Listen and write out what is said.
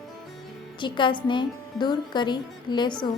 ચિકાસને દૂર કરી લેશું.